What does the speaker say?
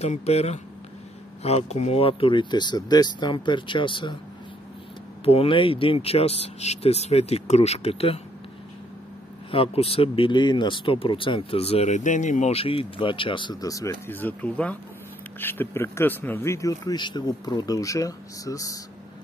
Ампера, а акумулаторите са 10 ампер часа. Поне един час ще свети крушката. Ако са били на 100% заредени, може и 2 часа да свети. Затова ще прекъсна видеото и ще го продължа с